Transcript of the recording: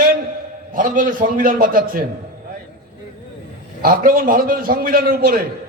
ভারতবর্ষের সংবিধান বাঁচাচ্ছেন, আক্রমণ ভারতবর্ষের সংবিধানের উপরে।